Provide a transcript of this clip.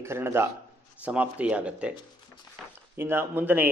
ಅಧಿಕರಣದ ಸಮಾಪ್ತಿಯಾಗತ್ತೆ. ಇನ್ನು ಮುಂದಿನ.